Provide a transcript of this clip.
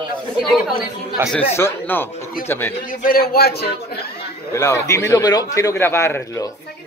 Ascensor, no, escúchame. You better watch it. Pelado, dímelo, pero quiero grabarlo.